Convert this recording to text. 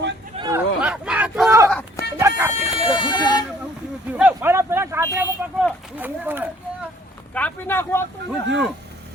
મારા પેલા કાપી નાખો, પકડો, કાપી નાખો આ તો. શું થયું?